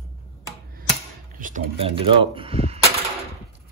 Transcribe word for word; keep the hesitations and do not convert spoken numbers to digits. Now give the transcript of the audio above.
Just don't bend it up.